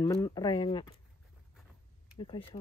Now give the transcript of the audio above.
มันแรงอะ ไม่ค่อยชอบ